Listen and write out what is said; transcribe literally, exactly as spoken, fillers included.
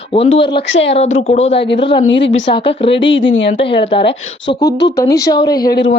ಒಂದೂವರೆ ಲಕ್ಷ ಯಾರಾದರೂ ಕೊಡೋದಾಗಿದ್ರೆ ನಾನು ನೀರಿಗೆ ಬಿಸಾಕಕ್ಕೆ ರೆಡಿ ಇದ್ದೀನಿ ಅಂತ ಹೇಳ್ತಾರೆ. ಸೊ ಖುದ್ದು ತನಿಷಾ ಅವರೇ ಹೇಳಿರುವ.